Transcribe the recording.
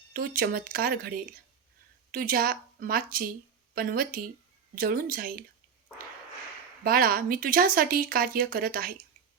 तो चमत्कार घडेल. तुझ्या मागची पनवती जळून जाईल. बाळा, मी तुझ्यासाठी कार्य करत आहे.